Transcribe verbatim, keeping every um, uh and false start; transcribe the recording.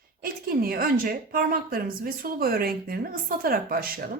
Etkinliği önce parmaklarımızı ve sulu boya renklerini ıslatarak başlayalım.